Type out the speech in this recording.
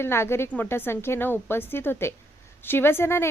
नागरिक मोठ्या संख्येनं उपस्थित होते. शिवसेना.